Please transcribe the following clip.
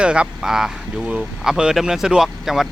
อร์ครับอยู่อำเภอดำเนินสะดวกจังหวัด